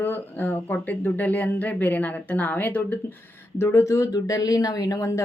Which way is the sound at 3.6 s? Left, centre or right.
Left.